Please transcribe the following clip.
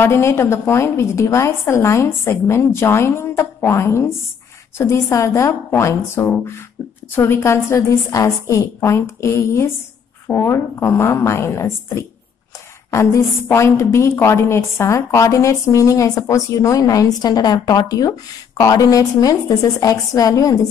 Coordinate of the point which divides the line segment joining the points. So these are the points. So we consider this as A. Point A is 4 comma minus 3. And this point B coordinates are, coordinates meaning I suppose you know in 9th standard I have taught you, coordinates means this is x value and this